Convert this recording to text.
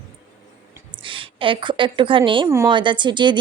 একটুখানি ময়দা ছিটিয়ে।